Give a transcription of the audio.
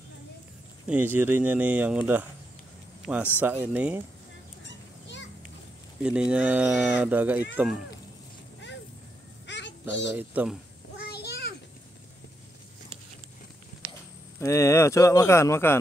Nih cirinya nih yang udah masak ini. Ininya udah agak hitam. Udah agak hitam. Ayo coba makan, makan.